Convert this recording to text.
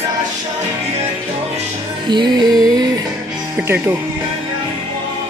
ये पोटैटो।